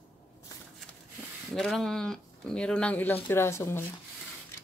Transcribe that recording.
Meron ng ilang pirasong mala.